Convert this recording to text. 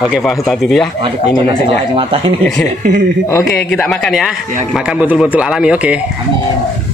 Oke Pak Ustadz itu ya. Waduh, ini nasinya. Mata ini. Oke, kita makan ya. Ya, makan betul-betul alami, oke. Amin.